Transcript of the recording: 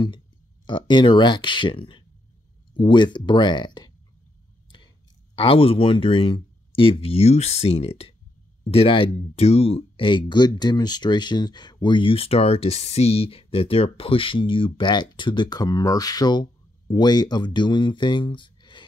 Interaction with Brad. I was wondering if you seen it. Did I do a good demonstration where you started to see that they're pushing you back to the commercial way of doing things?